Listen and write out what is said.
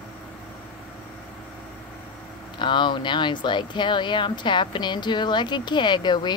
Oh, now he's like, hell yeah, I'm tapping into it like a keg over